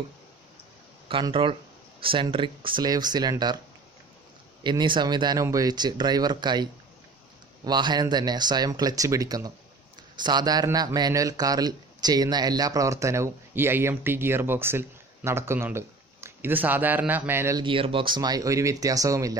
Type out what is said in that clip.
Control centric slave cylinder എന്നീ സംവിധാനം ഉപയോഗിച്ച് ഡ്രൈവർക്കായി വാഹനം തന്നെ സ്വയം ക്ലച്ച് പിടിക്കുന്നു. സാധാരണ മാനുവൽ കാറിൽ ചെയ്യുന്ന എല്ലാ പ്രവർത്തനവും ഈ IMT gear ബോക്സിൽ നടക്കുന്നുണ്ട്. ഇത് സാധാരണ മാനുവൽ ഗിയർ ബോക്സുമായി ഒരു വ്യത്യാസവുമില്ല.